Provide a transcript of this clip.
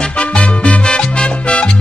(no speech)